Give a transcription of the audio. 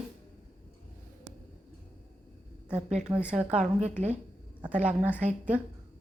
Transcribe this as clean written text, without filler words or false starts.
तर प्लेटमध्ये सगळं काढून घेतले. आता लागणार साहित्य.